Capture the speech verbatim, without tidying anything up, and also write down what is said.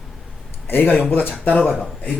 A가 영보다 작다라고 해봐. A가